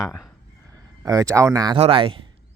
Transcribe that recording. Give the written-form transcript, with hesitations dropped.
จะเอาหนาเท่าไหร่